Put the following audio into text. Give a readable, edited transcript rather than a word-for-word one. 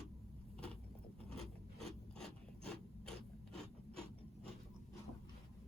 (no speech)